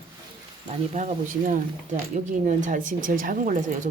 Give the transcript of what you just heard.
많이 박아 보시면, 자, 여기는 지금 제일 작은 걸로 해서.